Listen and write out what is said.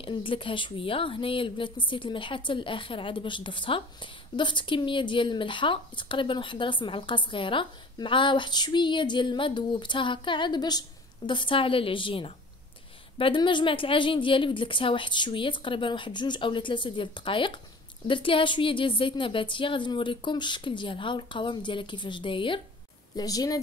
ندلكها شوية. هنايا البنات نسيت الملحة حتى الآخر عاد باش ضفتها. ضفت كمية ديال الملحة تقريبا واحد راس معلقه صغيرة مع واحد شوية ديال الماء، ذوبتها هكا عاد باش ضفتها على العجينة. بعد ما جمعت العجين ديالي ودلكتها واحد شوية تقريبا واحد 2 اولا 3 ديال الدقائق، درت ليها شوية ديال الزيت نباتيه. غادي نوريكم الشكل ديالها والقوام ديالها كيفاش داير. العجينة.